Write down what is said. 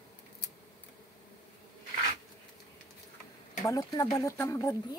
Balot na balot ang brood niya.